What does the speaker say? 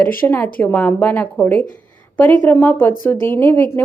દર્શનાર્થીઓ મા અંબાના ખોળે પરિક્રમા પથ સુધી નિર્વિઘ્ન.